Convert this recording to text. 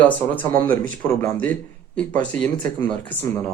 Daha sonra tamamlarım, hiç problem değil. İlk başta yeni takımlar kısmından.